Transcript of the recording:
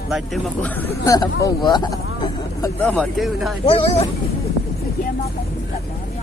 Light te ma ko. Pau ba. Da ma te na. Oi, oi, oi.